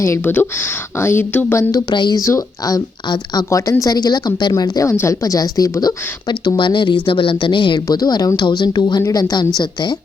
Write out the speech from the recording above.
ಹೇಳ್ಬೋದು. ಇದು ಬಂದು ಪ್ರೈಸು ಆ ಕಾಟನ್ ಸ್ಯಾರಿಗೆಲ್ಲ ಕಂಪೇರ್ ಮಾಡಿದ್ರೆ ಒಂದು ಸ್ವಲ್ಪ ಜಾಸ್ತಿ ಇರ್ಬೋದು, ಬಟ್ ತುಂಬಾ ರೀಸನಬಲ್ ಅಂತಲೇ ಹೇಳ್ಬೋದು. ಅರೌಂಡ್ 1200 ಅಂತ ಅನಿಸುತ್ತೆ.